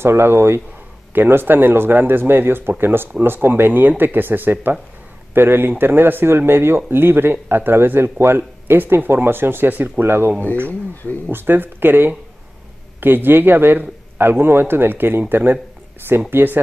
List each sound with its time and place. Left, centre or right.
0.0 s speech: right
10.7 s speech: left
11.2 s speech: right